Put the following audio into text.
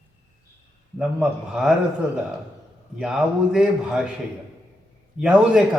ನಮ್ಮ ಭಾರತದ ಯಾವುದೇ ಭಾಷೆಯ ಯಾವುದೇ.